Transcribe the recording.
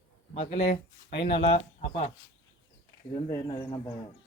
மக்களே, ஃபைனலாக அப்பா இது வந்து என்னது நம்ம.